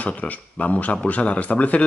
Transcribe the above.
Nosotros vamos a pulsar a restablecer.